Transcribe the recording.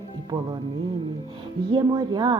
і полонини, є моря.